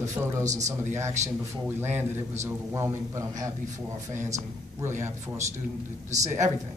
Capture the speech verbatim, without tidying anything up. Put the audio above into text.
The photos and some of the action before we landed, it was overwhelming, but I'm happy for our fans. I'm really happy for our students to see everything.